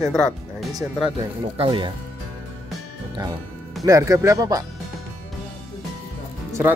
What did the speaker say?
Sentrat. Nah, ini sentrat yang lokal ya. Lokal. Ini harga berapa, Pak?